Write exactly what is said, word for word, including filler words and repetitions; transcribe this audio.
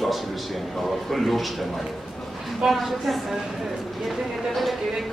Ասուլիսի ենք հավաքվել լուրջ թեմայով։ Պարոն Աշոտյան, եթե հետևել եք երեկ։